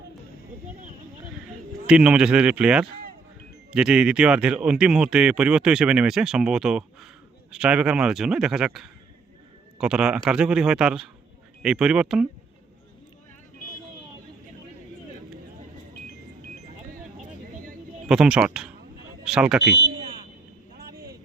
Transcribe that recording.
3 নম্বর জার্সির প্লেয়ার, যেটি দ্বিতীয়ার্ধের অন্তিম মুহূর্তে পরিবর্তন হিসেবে নেমেছে, সম্ভবত স্ট্রাইকার মারার জন্য। দেখা যাক কতটা কার্যকরী হয় তার এই পরিবর্তন। প্রথম শট শালকাকি।